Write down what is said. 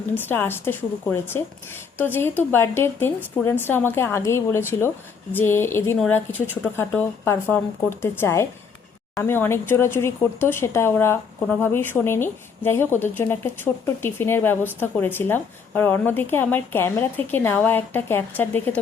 স্টুডেন্টসরা আসতে শুরু করেছে। তো যেহেতু বার্থডের দিন, স্টুডেন্টসরা আমাকে আগেই বলেছিল যে এদিন ওরা কিছু ছোটোখাটো পারফর্ম করতে চায়। আমি অনেক জোরাজুরি করতেও সেটা ওরা কোনোভাবেই শোনেনি। যাই হোক, ওদের জন্য একটা ছোট্ট টিফিনের ব্যবস্থা করেছিলাম। আর অন্যদিকে আমার ক্যামেরা থেকে নেওয়া একটা ক্যাপচার দেখে।